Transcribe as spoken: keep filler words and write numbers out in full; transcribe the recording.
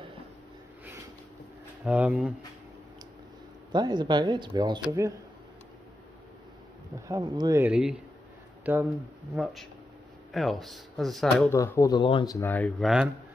Um, that is about it, to be honest with you. I haven't really done much else. As I say, all the all the lines are now ran.